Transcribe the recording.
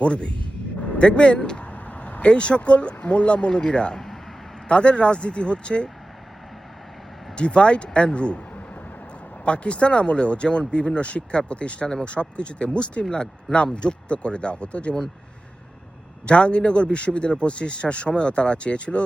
করবেই। দেখবেন এই সকল মোল্লা মৌলবীরা, তাদের রাজনীতি হচ্ছে divide and rule. Pakistan আমলেও যেমন বিভিন্ন শিক্ষা প্রতিষ্ঠান এবং সব কিছুতে মুসলিম নাম যুক্ত করে দেওয়া হতো, যেমন জাহাঙ্গীরনগর বিশ্ববিদ্যালয় প্রতিষ্ঠার সময়ও তারা চেয়েছিল।